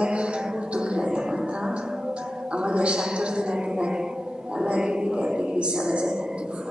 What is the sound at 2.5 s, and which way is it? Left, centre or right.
A woman's voice, right.